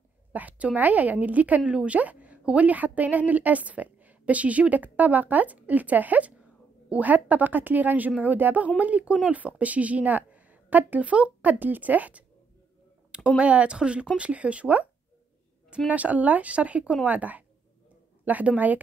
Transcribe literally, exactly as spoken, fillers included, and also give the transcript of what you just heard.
لاحظتوا معايا يعني اللي كان الوجه هو اللي حطيناه للاسفل باش يجيو داك الطبقات لتحت، وهاد الطبقات اللي غنجمعوا دابا هما اللي يكونوا الفوق باش يجينا قد الفوق قد التحت وما تخرج لكمش الحشوه. نتمنى ان شاء الله الشرح يكون واضح. لاحظوا معايا.